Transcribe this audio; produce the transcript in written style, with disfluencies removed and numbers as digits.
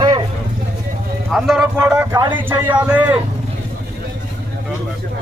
అందరూ కూడా ఖాళీ చేయాలి.